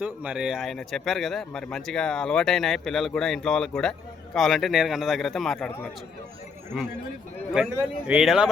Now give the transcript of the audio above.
మరి ఆయన చెప్పారు కదా, మరి మంచిగా అలవాటైనాయి పిల్లలకు కూడా, ఇంట్లో వాళ్ళకి కూడా. కావాలంటే నేరుగా అన్న దగ్గర అయితే మాట్లాడుకోవచ్చు. వీడియోలో.